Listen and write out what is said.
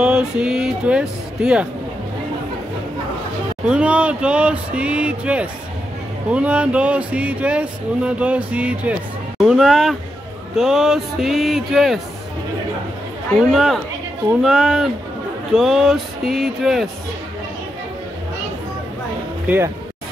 Dos y tres, tía. Uno, dos y tres. Una, dos y tres. Una, dos y tres. Una, dos y tres. Una, dos y tres. Tía.